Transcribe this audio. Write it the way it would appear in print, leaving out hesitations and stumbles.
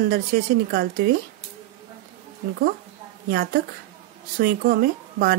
अंदर से ऐसे निकालते हुए इनको यहाँ तक सुई को हमें बाहर।